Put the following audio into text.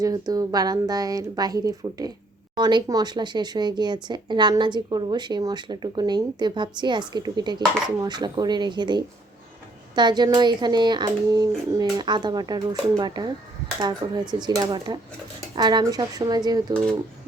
যেহেতু বারান্দায় বাহিরে ফুটে। অনেক মশলা শেষ হয়ে গিয়েছে, রান্না যে করব সেই মশলাটুকু নেই। তো ভাবছি আজকে টুকিটাকি কিছু মশলা করে রেখে দিই। তার জন্য এখানে আমি আদা বাটা, রসুন বাটা, তারপর হয়েছে জিরা বাটা। আর আমি সব সময় যেহেতু